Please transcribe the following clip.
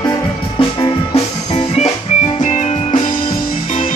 (no speech)